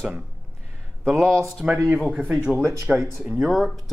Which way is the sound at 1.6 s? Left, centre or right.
Right.